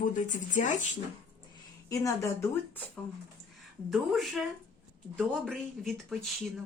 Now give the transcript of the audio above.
Будуть вдячні і нададуть вам дуже добрий відпочинок.